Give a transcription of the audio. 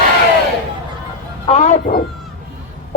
आज.